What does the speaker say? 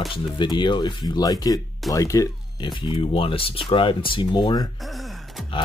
Watching the video. If you like it, like it. If you want to subscribe and see more,